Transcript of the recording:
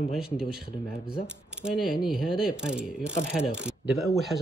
ما بغيناش نديرو شي خدمة مع بزاف، بغينا يعني هذا يبقى بحال هكا. دابا أول حاجة.